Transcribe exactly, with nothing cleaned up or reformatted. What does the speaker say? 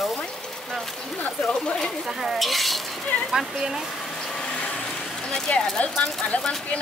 រមហ៎ មកស្រោមហើយ សាហាយបានពៀនហើយ ណាចេះឥឡូវបានឥឡូវបានពៀន។